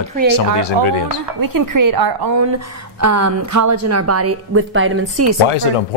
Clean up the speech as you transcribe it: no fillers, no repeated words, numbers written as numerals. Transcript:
Some of these ingredients. We can create our own collagen in our body with vitamin C. Why is it important?